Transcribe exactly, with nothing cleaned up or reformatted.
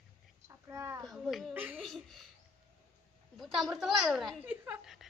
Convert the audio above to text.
Sabar. Bu campur telek lho, Rek.